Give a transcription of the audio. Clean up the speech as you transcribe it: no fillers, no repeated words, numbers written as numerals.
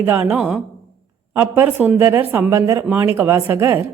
தானோ Appar, Sundarar, Sambandar, Manikkavasagar.